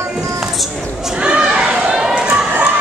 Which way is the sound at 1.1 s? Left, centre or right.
Right.